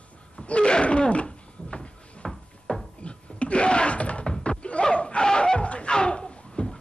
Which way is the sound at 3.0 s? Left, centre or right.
Left.